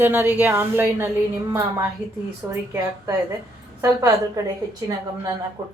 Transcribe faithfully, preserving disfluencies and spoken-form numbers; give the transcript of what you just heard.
ಜನರಿಗೆ ಆನ್ಲೈನಲ್ಲಿ ನಿಮ್ಮ ಮಾಹಿತಿ ಸೋರಿಕೆ ಆಗ್ತಾ ಇದೆ. ಸ್ವಲ್ಪ ಅದ್ರ ಕಡೆ ಹೆಚ್ಚಿನ ಗಮನನ ಕೊಟ್ಟು.